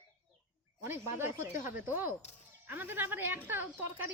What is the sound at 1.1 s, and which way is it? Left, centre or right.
A woman's voice, right.